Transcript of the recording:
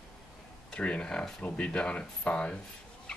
3.5, it'll be down at 5.